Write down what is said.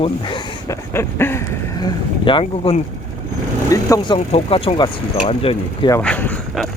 양국은 민통선 독가촌 같습니다. 완전히 그야말로.